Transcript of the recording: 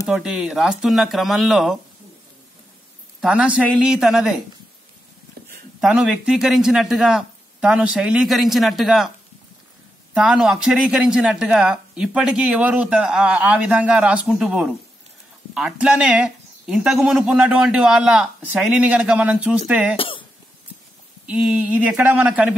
తోటి రాస్తున్న క్రమంలో తన శైలి తనదే, తను వ్యక్తీకరించినట్టుగా, తాను శైలీకరించినట్టుగా, తాను అక్షరీకరించినట్టుగా ఇప్పటికీ ఎవరు ఆ విధంగా రాసుకుంటూ పోరు. అట్లనే ఇంతకు మునుపు ఉన్నటువంటి వాళ్ళ శైలిని గనక మనం చూస్తే ఇది ఎక్కడ మనకు కనిపి.